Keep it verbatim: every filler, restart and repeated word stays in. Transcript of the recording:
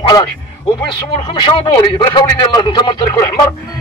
علاش؟ وبغي نسولكم جاوبوني، برك وليدي الله انت من التريكو الأحمر.